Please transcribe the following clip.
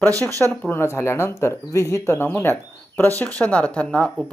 प्रशिक्षण पूर्ण झाल्यानंतर विहित नमुन्यात प्रशिक्षणार्थ्यांना.